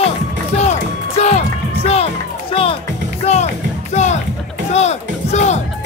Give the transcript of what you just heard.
Son, son, son, son, son, son, son, son.